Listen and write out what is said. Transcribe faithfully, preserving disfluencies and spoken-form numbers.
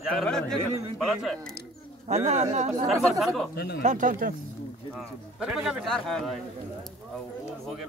चल चल चल।